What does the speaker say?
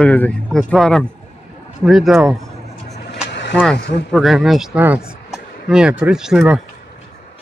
Ljudi, zatvaram video. Moja supruga je nešto danas nije pričljiva.